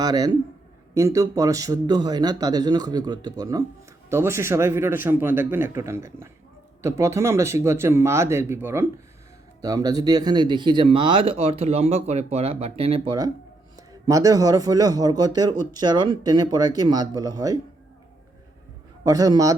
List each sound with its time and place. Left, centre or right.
0.0 s a man's voice: centre
19.0 s a man's voice: centre